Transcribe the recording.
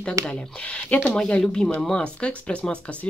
Так далее. Это моя любимая маска, экспресс-маска.